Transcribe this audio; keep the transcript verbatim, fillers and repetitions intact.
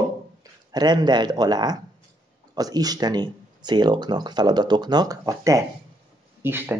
Rendeld alá az isteni céloknak, feladatoknak, a te isteni.